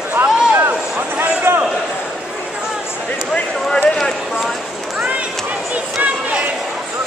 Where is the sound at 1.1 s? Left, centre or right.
Right.